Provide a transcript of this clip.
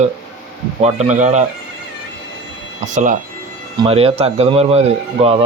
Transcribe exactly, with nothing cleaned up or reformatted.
ఒడ్డున కాడ అసలు మర్యాద తగ్గదు మరి మాది గోదావరి.